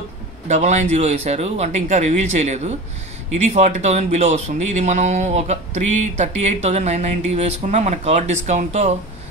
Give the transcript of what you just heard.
990 వేశారు, అంటే ఇంకా రివీల్ చేయలేదు. ఇది 40,000 బిలో వస్తుంది. ఇది మనం ఒక 338,990 వేసుకున్నా మన కార్డ్ డిస్కౌంట్తో.